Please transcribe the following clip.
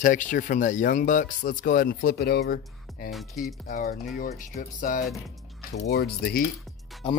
Texture from that Young Bucks. Let's go ahead and flip it over and keep our New York strip side towards the heat. I'm